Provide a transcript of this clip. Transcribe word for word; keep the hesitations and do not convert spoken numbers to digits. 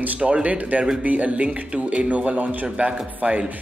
Installed it, there will be a link to a Nova Launcher backup file.